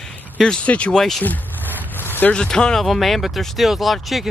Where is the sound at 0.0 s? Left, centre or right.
Centre.